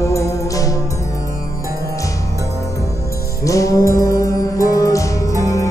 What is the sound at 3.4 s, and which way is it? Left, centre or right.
Music, left.